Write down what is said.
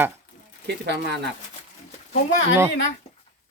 เคสที่ผ่านมาหนัก ผมว่าอันนี้นะ